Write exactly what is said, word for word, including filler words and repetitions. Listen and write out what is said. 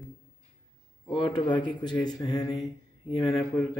और तो बाकी कुछ इसमें है नहीं, ये मैंने आपको।